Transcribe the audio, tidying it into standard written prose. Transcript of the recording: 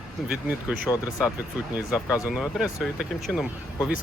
Відміткою, що адресат відсутній за вказаною адресою, і таким чином повістка.